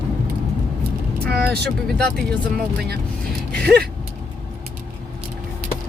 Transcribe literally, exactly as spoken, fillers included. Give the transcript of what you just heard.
Е, Щоб віддати її замовлення.